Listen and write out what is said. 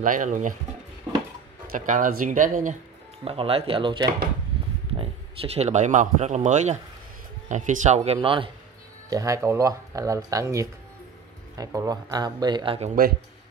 Lấy ra luôn nha. Tất cả là zin đét đấy nha. Bác còn lấy thì alo cho em. Đây, sexy là 7 màu, rất là mới nha. Đây, phía sau của em nó này, chạy hai cầu loa hay là tản nhiệt, hai cầu loa A B A cộng B.